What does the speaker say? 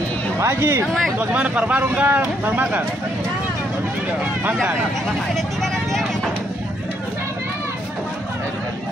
Pak Haji, bagaimana, par warung ka, par makan? Makan.